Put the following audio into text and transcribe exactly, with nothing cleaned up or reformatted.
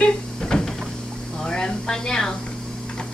Well, we're having fun now.